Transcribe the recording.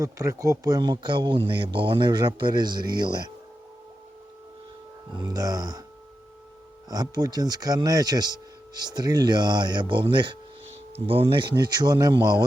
Тут прикопуємо кавуни, бо вони вже перезріли. Да. А путінська нечисть стріляє, бо в них нічого нема.